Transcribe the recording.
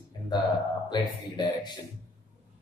In the applied field direction.